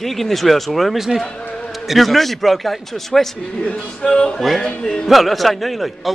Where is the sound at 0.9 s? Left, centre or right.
Centre.